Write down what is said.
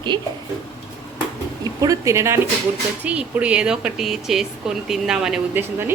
ఇప్పుడు తినడానికి గుర్తొచ్చి ఇప్పుడు ఏదో ఒకటి చేసుకొని తిందామనే ఉద్దేశంతో.